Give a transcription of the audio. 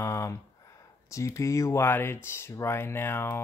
GPU wattage right now.